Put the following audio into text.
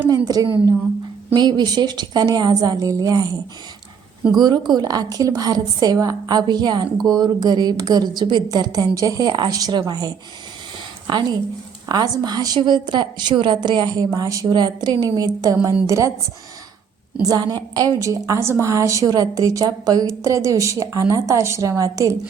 मैत्रिणींनो, मी विशेष ठिकाणी आज आलेली आहे. गुरुकुल अखिल भारत सेवा अभियान गोर गरीब गरजू विद्यार्थ्यांचे हे आश्रम आहे आणि आज महाशिवरात्री आहे. महाशिवरात्रीनिमित्त मंदिरात जाण्याऐवजी आज महाशिवरात्रीच्या पवित्र दिवशी अनाथ आश्रमातील.